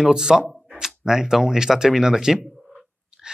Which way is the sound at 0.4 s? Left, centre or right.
Centre.